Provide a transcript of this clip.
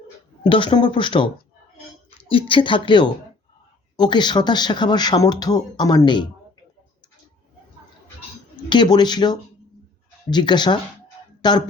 10 নম্বর প্রশ্ন, ইচ্ছে থাকলেও ওকে সাঁতার শেখাবার সামর্থ্য আমার নেই, কে বলেছিল? জিজ্ঞাসা। তার।